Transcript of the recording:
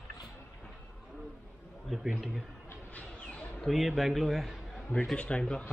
ये पेंटिंग है। तो ये बैंगलो है ब्रिटिश टाइम का।